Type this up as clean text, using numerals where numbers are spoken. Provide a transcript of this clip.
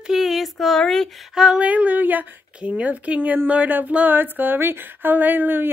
Peace, glory, hallelujah. King of Kings and Lord of Lords, glory, hallelujah.